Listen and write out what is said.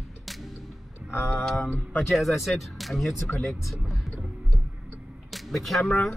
But yeah, as I said, I'm here to collect the camera.